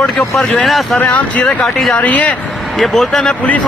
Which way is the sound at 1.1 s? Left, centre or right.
Centre.